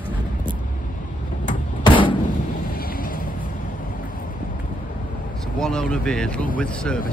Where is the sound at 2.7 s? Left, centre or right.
Left.